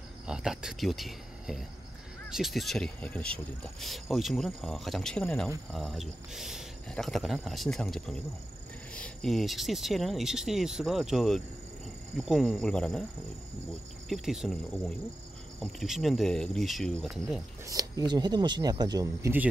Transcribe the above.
Dot DOT, 예. 60s Cherry finish board입니다. 이 친구는 가장 최근에 나온 아주 따끈따끈한 신상 제품이고, 이 60s Cherry는 이 60s가 저 60을 말하나요? 뭐 50s는 50이고 아무튼 60년대 reissue 같은데, 이게 지금 head machine이 약간 좀 빈티지.